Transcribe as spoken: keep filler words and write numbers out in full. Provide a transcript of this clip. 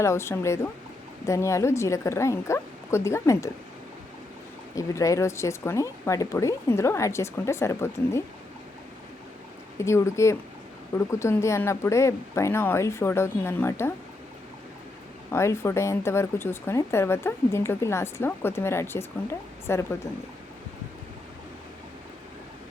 అవసరం లేదు. ధనియాలు, జీలకర్ర, ఇంకా కొద్దిగా మెంతులు, ఇవి డ్రై రోస్ట్ చేసుకొని వాటి పొడి ఇందులో యాడ్ చేసుకుంటే సరిపోతుంది. ఇది ఉడికే ఉడుకుతుంది అన్నప్పుడే పైన ఆయిల్ ఫ్లోట్ అవుతుందన్నమాట. ఆయిల్ ఫ్లోట్ అయ్యేంత వరకు చూసుకొని తర్వాత దీంట్లోకి లాస్ట్లో కొత్తిమీర యాడ్ చేసుకుంటే సరిపోతుంది.